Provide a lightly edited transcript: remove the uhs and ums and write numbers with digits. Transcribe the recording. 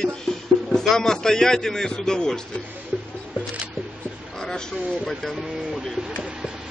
Самостоятельно и с удовольствием. Хорошо, потянули.